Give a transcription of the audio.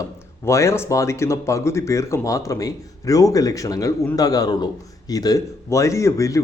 Virus ബാധിക്കുന്ന പകുതി പേർക്ക് മാത്രമേ രോഗലക്ഷണങ്ങൾ ഉണ്ടാകാറുള്ളൂ. ഇത് വലിയ വെല്ലുവിളി.